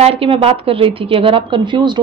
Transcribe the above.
की मैं बात कर रही थी कि अगर आप कंफ्यूज हो।